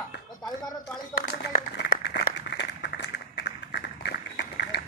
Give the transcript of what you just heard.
ताळी मारो, ताळी कम।